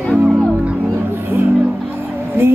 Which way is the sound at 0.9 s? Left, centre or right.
Right.